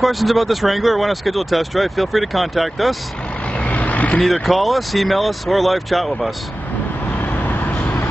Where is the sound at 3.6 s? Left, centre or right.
Left.